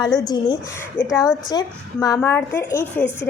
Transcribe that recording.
ভালো জিনিস, এটা হচ্ছে মামাআর্থের এই ফেস।